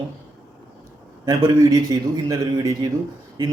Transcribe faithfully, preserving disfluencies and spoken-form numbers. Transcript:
ഞാനിപ്പോൾ ഒരു വീഡിയോ ചെയ്തു, ഇന്നലെ ഒരു വീഡിയോ ചെയ്തു. ഇന്ന്.